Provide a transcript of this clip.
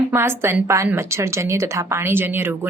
કેમ્પમાં સ્તનપાન, મચ્છરજન્ય તથા પાણીજન્ય રોગો.